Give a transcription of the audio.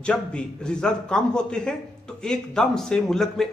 जब भी रिजर्व कम होते हैं तो एकदम से मुल्क में।